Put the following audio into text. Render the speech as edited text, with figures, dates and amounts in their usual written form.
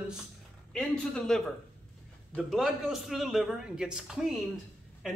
Into the liver. The blood goes through the liver and gets cleaned, and